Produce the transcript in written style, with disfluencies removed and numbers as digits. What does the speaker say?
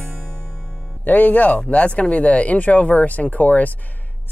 There you go. That's going to be the intro, verse, and chorus.